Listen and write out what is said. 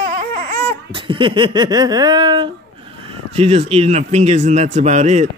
She's just eating her fingers and that's about it.